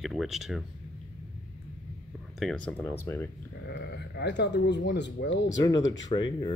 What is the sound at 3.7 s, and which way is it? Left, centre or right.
Speech, left.